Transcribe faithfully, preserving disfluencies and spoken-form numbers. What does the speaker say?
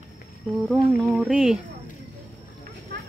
Burung nuri.